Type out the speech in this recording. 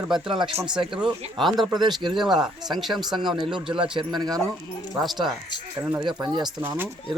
బత్తిన లక్ష్మణ్ శేఖర్, ఆంధ్రప్రదేశ్ గిరిజనుల సంక్షేమ సంఘం నెల్లూరు జిల్లా చైర్మన్ గాను, రాష్ట్ర కన్వీనర్గా పనిచేస్తున్నాను.